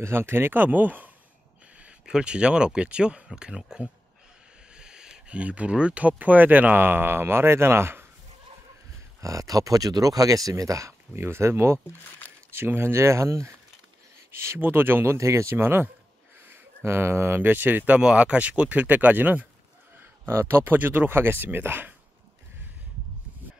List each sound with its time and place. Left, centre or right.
0.0 s speech: right
1.8 s speech: centre
4.7 s a sound: centre
5.4 s speech: right
9.2 s speech: right
14.3 s speech: right
15.1 s speech: right
15.5 s speech: right
20.0 s speech: right